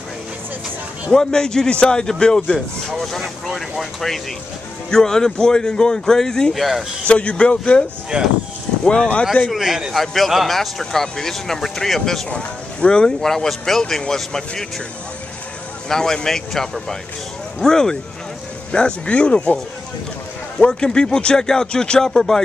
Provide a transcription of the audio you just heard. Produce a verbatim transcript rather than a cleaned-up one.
What made you decide to build this? I was unemployed and going crazy. You were unemployed and going crazy? Yes. So you built this? Yes. Well, I think... Actually, I built the master copy. This is number three of this one. Really? What I was building was my future. Now I make chopper bikes. Really? Mm-hmm. That's beautiful. Where can people check out your chopper bike?